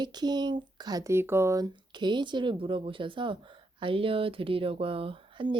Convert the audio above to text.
베이킹 가디건 게이지를 물어보셔서 알려드리려고 합니다.